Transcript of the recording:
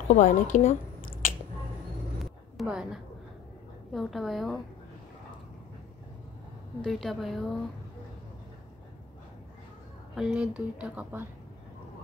भएन किन भएन? एउटा भयो, दुईटा भयो, अन्ली दुईटा कपाल।